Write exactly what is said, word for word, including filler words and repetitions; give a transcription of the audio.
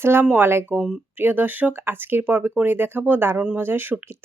আসসালামু আলাইকুম প্রিয় দর্শক, আজকের পর্বে করে দেখাবো দারুণ মজার শুটকির।